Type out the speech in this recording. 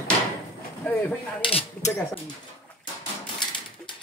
Ei, vem na linha, vou pegar essa linha.